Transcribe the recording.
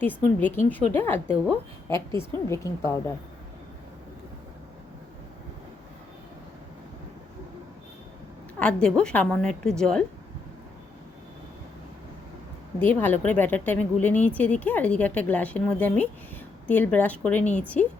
Teaspoon baking soda আর দেবো 1 teaspoon baking powder. আর দেবো সামান্য একটু জল। দিয়ে ভালো করে ব্যাটারটা আমি গুলে নিয়েছি এদিকে। আর এদিকে একটা গ্লাসের মধ্যে আমি তেল ব্রাশ করে নিয়েছি।